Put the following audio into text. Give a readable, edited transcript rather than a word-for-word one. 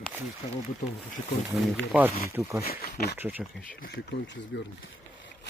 Tu jest kawał betonu, tu się kończy. Żeby nie wpadli tu koś, kurczę, czekajcie. Tu się kończy zbiornik.